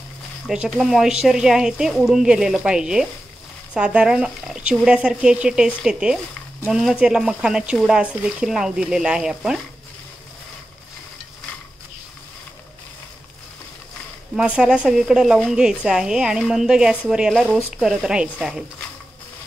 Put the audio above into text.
त्याच्यातलं मॉइश्चर जे आहे ते उडून गेलेलं पाहिजे. साधारण चिवड्यासारखी याची टेस्ट येते, म्हणूनच याला मखाना चिवडा असं देखील नाव दिलेलं आहे आपण. मसाला सगळीकडे लावून घ्यायचा आहे आणि मंद गॅसवर याला रोस्ट करत राहायचं आहे.